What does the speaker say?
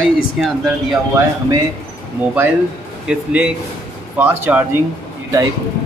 इसके अंदर दिया हुआ है हमें मोबाइल के लिए fast charging type.